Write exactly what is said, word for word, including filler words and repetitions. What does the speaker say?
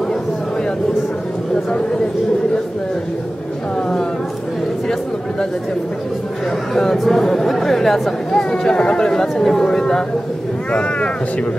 Свой адрес. На самом деле это интересно, а, интересно наблюдать за тем, в каких случаях цензура будет проявляться, а в каких случаях она проявляться не будет, да. Да, спасибо.